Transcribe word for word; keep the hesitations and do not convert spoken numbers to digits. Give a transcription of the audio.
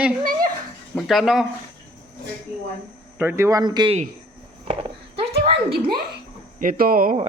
Magkano? thirty-one. thirty-one K. thirty-one, gid ne? Ito, oh.